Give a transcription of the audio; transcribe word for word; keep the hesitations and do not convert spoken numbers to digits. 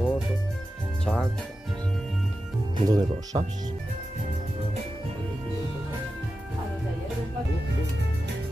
Gorro, chanclas, un montón de cosas.